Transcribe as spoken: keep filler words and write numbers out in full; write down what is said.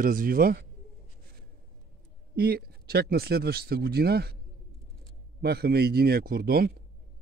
Развива. И чак на следващата година махаме единия кордон.